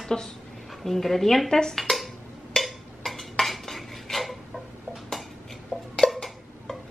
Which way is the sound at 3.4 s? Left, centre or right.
Centre.